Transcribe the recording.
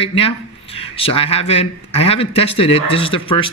Right now. So I haven't tested it. This is the first